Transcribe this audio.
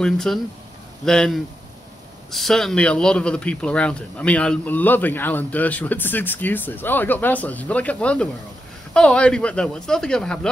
Clinton than certainly a lot of other people around him. I mean, I'm loving Alan Dershowitz's excuses. Oh, I got massages, but I kept my underwear on. Oh, I only went there once. Nothing ever happened.